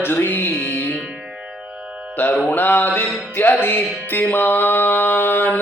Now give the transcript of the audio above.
வஜ்ரீ தருணாதித்ய தீப்திமான்.